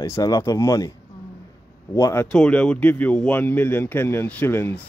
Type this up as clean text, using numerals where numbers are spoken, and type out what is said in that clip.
It's a lot of money. I told you I would give you 1 million Kenyan shillings.